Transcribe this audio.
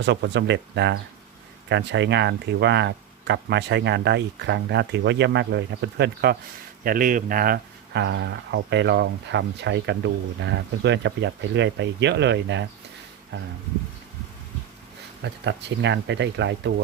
ประสบผลสำเร็จนะ การใช้งานถือว่ากลับมาใช้งานได้อีกครั้งนะถือว่าเยี่ยมมากเลยนะเพื่อนๆก็อย่าลืมนะ เอาไปลองทำใช้กันดูนะ เพื่อนๆจะประหยัดไปเรื่อยไปอีกเยอะเลยนะ เราจะตัดชิ้นงานไปได้อีกหลายตัว